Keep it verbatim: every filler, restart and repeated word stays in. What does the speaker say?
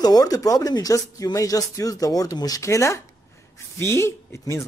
The word problem, you just you may just use the word مشكلة في, it means.